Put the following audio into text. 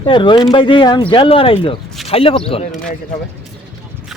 এ রহিম ভাই দিয়ে এখন গেল আর আইলো, খাইলো কতক্ষণ?